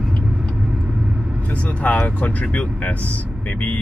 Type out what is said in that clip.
就是它 contribute as maybe。